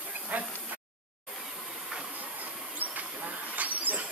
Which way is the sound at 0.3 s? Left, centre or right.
Right.